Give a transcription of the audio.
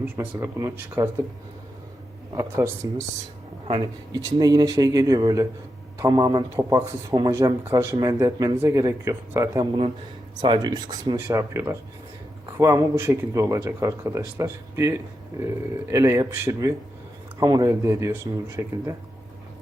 Mesela bunu çıkartıp atarsınız. Hani içinde yine şey geliyor böyle, tamamen topaksız homojen bir karışım elde etmenize gerek yok. Zaten bunun sadece üst kısmını şey yapıyorlar. Kıvamı bu şekilde olacak arkadaşlar. Bir ele yapışır bir hamur elde ediyorsunuz bu şekilde.